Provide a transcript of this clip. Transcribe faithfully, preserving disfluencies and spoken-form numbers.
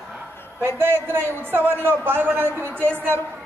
పెద్ద ఎత్తున ఈ ఉత్సవంలో పాల్గొనడానికి విచ్చేసినారు.